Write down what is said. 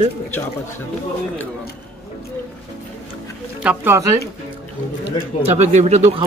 চাপ আছে, চাপ তো আছে, চাপের গ্রেভিটা তো খাবো।